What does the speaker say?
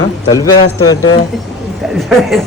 తలుపే వేస్తావంటే?